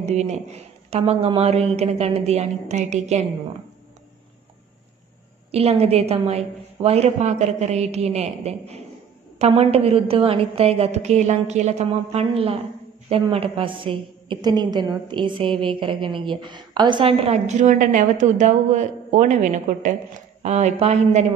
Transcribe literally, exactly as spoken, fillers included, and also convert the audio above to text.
හැදුවේ නෑ. තමන් අමාරුවෙන් ඉගෙන ගන්න දේ අනිත් අයට ඉගැන්නුවා. ඊළඟ දේ තමයි වෛර පහ කර කර හිටියේ නෑ. දැන් තමන්ට විරුද්ධව අනිත් අය ගතු කේලම් කියලා තමන් පන්නලා දැම්මට පස්සේ එතන ඉඳනොත් ඒ සේවය කරගෙන ගියා. අවසානට රජ්ජුරුවන්ට නැවත උදව්ව ඕන වෙනකොට ආ එපා හින්දානේ.